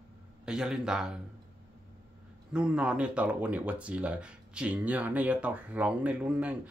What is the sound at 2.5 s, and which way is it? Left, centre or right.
Speech, centre.